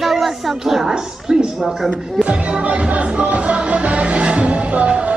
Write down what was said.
That was so cute. Class, please welcome.